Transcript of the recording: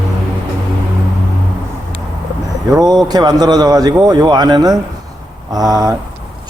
네, 요렇게 만들어져 가지고 요 안에는